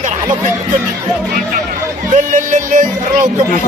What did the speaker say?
Ala piny këndï. Le, le, le, le, rɔu ke.